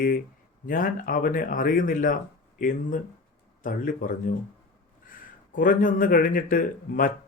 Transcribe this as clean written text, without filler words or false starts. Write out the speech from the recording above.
ഞാൻ അവനെ അറിയുന്നില്ല എന്ന് തള്ളിപ്പറഞ്ഞു. കുറഞ്ഞൊന്ന് കഴിഞ്ഞിട്ട്.